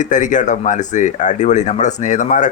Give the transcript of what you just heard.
തരിക്കാട്ടോ മനസ്സ്. അടിപൊളി. നമ്മുടെ സ്നേഹിതന്മാരെ.